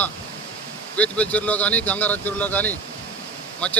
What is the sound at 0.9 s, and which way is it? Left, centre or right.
A man's voice, centre.